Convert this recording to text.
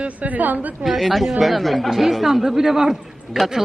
Sandık var. En çok ben gömdüm herhalde. Çeyiz sandığı bile vardı.